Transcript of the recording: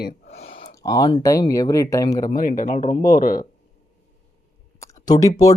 On time every டைம்ங்கிற மாதிரி இன்றைய நாள் ரொம்ப ஒரு துடிப்போடு.